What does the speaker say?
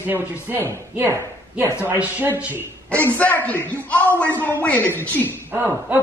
What you're saying. Yeah, so I should cheat. Exactly. You always gonna win if you cheat. Oh,